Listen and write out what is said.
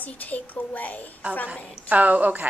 You take away from it. Oh, okay.